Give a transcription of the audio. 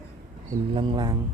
เห็นลางๆ